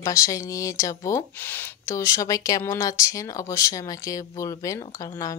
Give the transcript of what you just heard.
বাসায় নিয়ে যাব। তো সবাই কেমন আছেন অবশ্যই আমাকে বলবেন, কারণ।